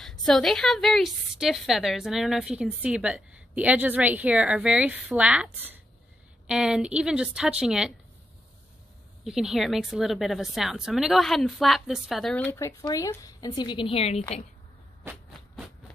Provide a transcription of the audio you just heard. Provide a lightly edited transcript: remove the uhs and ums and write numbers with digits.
So they have very stiff feathers, and I don't know if you can see, but the edges right here are very flat, and even just touching it, you can hear it makes a little bit of a sound. So I'm going to go ahead and flap this feather really quick for you and see if you can hear anything.